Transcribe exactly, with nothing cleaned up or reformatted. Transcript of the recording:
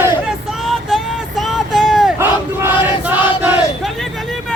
अरे साथ है, साथ है, हम तुम्हारे साथ हैं। गली गली में।